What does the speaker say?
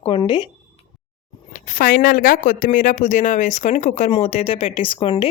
ఫైనల్గా కొత్తిమీర పుదీనా వేసుకొని కుక్కర్ మూత అయితే పెట్టేసుకోండి.